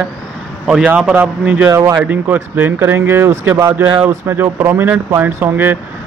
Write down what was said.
और यहाँ पर आप अपनी जो है वो हेडिंग को एक्सप्लेन करेंगे। उसके बाद जो है उसमें जो प्रोमिनेंट पॉइंट्स होंगे।